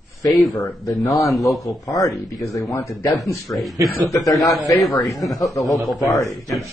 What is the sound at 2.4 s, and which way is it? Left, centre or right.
Speech, left.